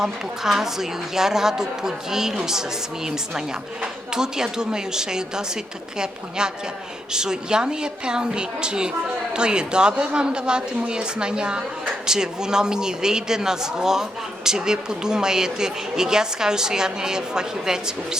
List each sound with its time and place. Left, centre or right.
0.0 s speech: centre